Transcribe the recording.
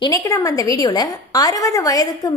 இன்னைக்கு நம்ம அந்த வீடியோல 60 வயதுக்கு